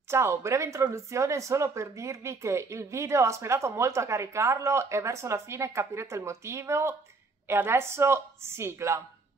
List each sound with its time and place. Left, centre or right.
0.1 s speech: right